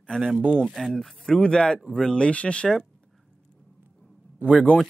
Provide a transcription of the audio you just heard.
And then boom. And through that relationship, we're going